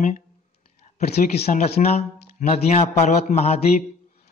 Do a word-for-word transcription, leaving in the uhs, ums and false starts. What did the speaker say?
में पृथ्वी की संरचना, नदियां, पर्वत, महाद्वीप।